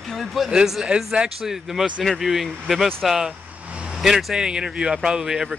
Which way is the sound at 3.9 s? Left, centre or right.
Centre.